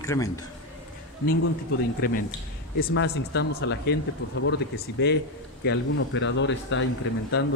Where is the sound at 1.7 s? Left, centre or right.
Left.